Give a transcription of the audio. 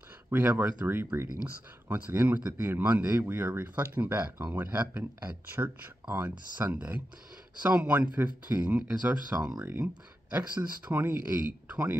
We have our three readings. Once again, with it being Monday, we are reflecting back on what happened at church on Sunday. Psalm 115 is our psalm reading. Exodus 28, 29.